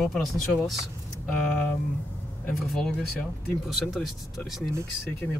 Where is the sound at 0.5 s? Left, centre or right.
Centre.